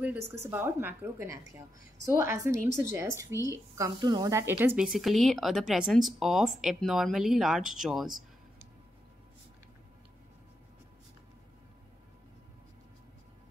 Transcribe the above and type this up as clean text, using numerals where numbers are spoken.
We'll discuss about macrognathia. So as the name suggests, we come to know that it is basically the presence of abnormally large jaws.